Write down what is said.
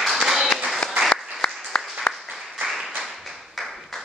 Really useful.